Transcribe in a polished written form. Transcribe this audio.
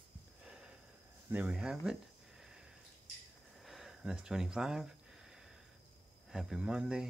There we have it. That's 25. Happy Monday.